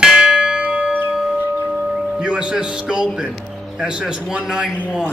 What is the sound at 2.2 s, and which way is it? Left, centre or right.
A man's voice, centre.